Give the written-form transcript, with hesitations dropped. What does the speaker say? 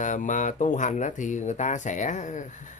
Mà tu hành thì người ta sẽ.